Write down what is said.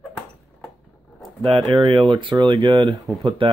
That area looks really good. We'll put that.